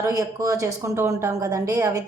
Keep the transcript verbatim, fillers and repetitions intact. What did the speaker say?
ఎక్కువ చేసుకుంటూ ఉంటాం కదండి, అవి.